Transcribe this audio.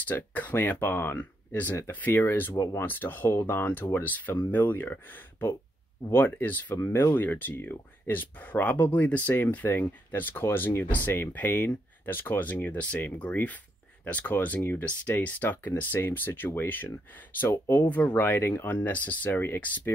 To clamp on, isn't it? The fear is what wants to hold on to what is familiar. But what is familiar to you is probably the same thing that's causing you the same pain, that's causing you the same grief, that's causing you to stay stuck in the same situation. So overriding unnecessary experience.